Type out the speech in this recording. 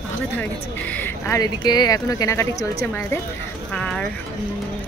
পা ব্যথা হয়ে গেছে। আর এদিকে এখনও কেনাকাটি চলছে মায়েদের। আর।